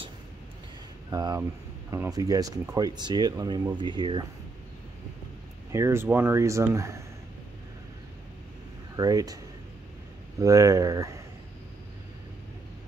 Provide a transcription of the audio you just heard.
I don't know if you guys can quite see it. Let me move you here. Here's one reason right there.